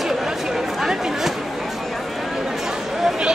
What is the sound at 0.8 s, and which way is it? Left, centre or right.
Chatter, centre.